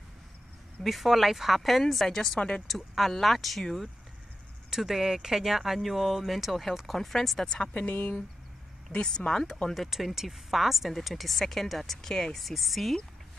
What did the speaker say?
Before life happens, I just wanted to alert you to the Kenya Annual Mental Health Conference that's happening this month on the 21st and the 22nd at KICC.